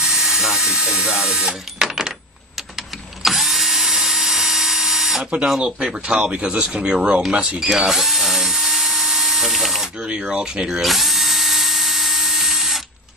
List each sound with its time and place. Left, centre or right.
0.0 s helicopter: centre
0.9 s speech: centre
3.3 s drill: centre
5.6 s speech: centre
7.7 s drill: centre
10.3 s speech: centre
10.8 s drill: centre